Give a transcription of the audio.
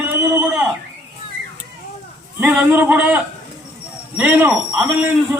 మీరందరూ కూడా నేను అమిలినేని.